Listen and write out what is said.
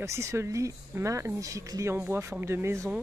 Il y a aussi ce lit, magnifique lit en bois, forme de maison.